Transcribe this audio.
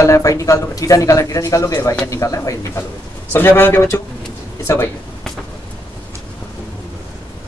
है फाई निकाल लोगे, थीटा निकालना है थीटा निकालोगे, वाई एन निकालना है वाई एन निकालोगे। समझा पाया क्या बच्चों? ये सब वही है।